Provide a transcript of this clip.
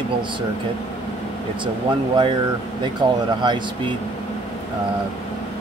Circuit. It's a one wire, they call it a high-speed.